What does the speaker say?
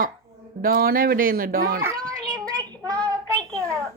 Don എവിടെയെന്ന്? Don. കഴിക്കണം.